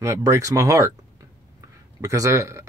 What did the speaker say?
And that breaks my heart, because I